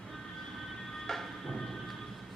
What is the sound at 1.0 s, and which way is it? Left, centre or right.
Music, centre.